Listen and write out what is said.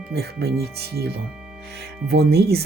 Мені тілом. Вони із